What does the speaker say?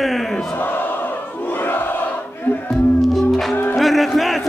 RG.